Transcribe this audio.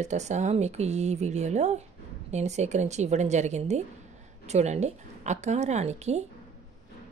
సహా మీకు ఈ వీడియోలో నేను సేకరించి ఇవ్వడం జరిగింది. చూడండి, అకారానికి.